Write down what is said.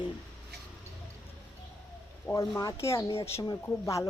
ওর মাকে আমি একসময় খুব ভালো।